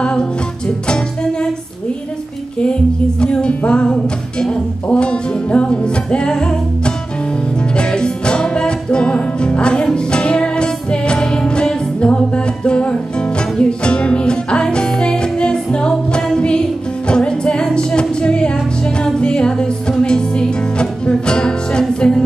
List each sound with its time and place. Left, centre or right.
0.0 s music: centre
3.2 s music: centre